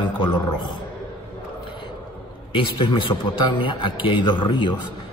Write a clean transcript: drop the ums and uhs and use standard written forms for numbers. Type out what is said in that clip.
En color rojo. Esto es Mesopotamia, aquí hay dos ríos.